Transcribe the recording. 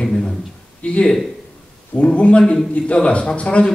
되면은 이게 울분만 있다가 싹 사라져.